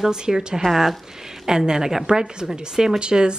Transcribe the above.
Here to have. And then I got bread because we're gonna do sandwiches.